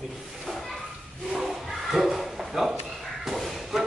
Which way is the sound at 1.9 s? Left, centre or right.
Centre.